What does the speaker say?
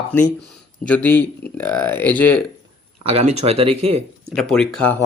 আপনি যদি এই যে আগামী 6 তারিখে এটা পরীক্ষা।